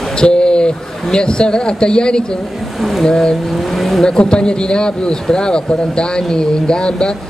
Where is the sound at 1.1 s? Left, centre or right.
Left.